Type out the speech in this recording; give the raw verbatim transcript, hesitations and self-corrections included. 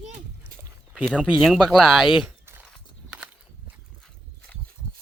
พี่ทั้งพี่ยังบักหลาย